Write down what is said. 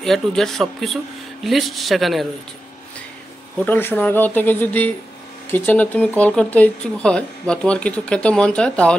A to Z সব কিছু list সেখানে রয়েছে। হোটেল সোনারগাঁও থেকে যদি কিচেনে তুমি কল করতে ইচ্ছুক হয় বা তোমার কিছু খেতে মন চায়, তাহলে।